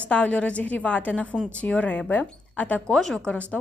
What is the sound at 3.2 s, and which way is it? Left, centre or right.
Speech, left.